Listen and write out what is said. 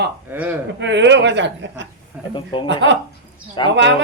เออ เออว่าจัด เอาตรงๆเลยครับสาม เอาวาง ตัว